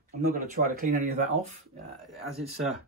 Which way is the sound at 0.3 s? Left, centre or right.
Right.